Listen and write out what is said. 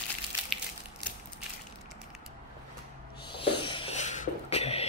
오케이.